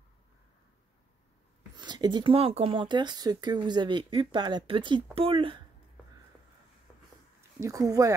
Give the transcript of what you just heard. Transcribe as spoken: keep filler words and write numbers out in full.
Et dites-moi en commentaire ce que vous avez eu par la petite poule. Du coup, voilà.